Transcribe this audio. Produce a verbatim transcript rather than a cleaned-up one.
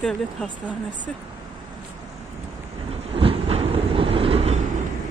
Devlet Hastanesi.